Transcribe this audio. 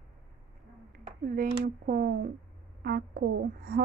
Venho com a cor